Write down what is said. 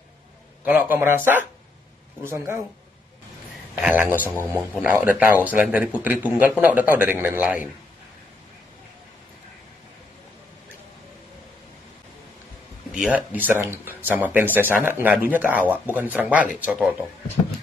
Kalau kau merasa, urusan kau. Alah, nggak usah ngomong pun awak udah tahu. Selain dari Putri Tunggal pun awak udah tahu dari yang lain-lain. Dia diserang sama fansnya sana, ngadunya ke awak, bukan diserang balik, cototo.